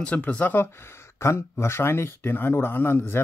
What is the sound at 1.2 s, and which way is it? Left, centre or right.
Speech, left.